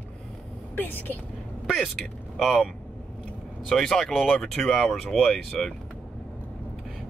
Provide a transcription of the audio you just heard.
Biscuit. Biscuit. So he's like a little over 2 hours away, so.